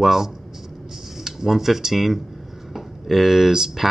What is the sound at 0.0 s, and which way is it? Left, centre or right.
Speech, centre.